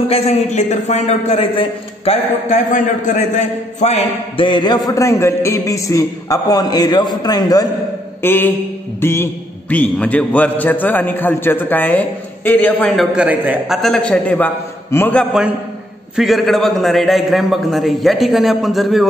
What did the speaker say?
काय सांगितले तर फाइंड आउट करायचं आहे. काय काय फाइंड आउट करायचं आहे? Find the area of triangle ABC upon area of triangle ADB. म्हणजे वरच्याचं आणि खालच्याचं काय आहे, area find out करायचा आहे. आता लक्षात ठेवा, मग आपण फिगरकडे बघणार आहे, डायग्रॅम बघणार आहे. या ठिकाणी आपण जर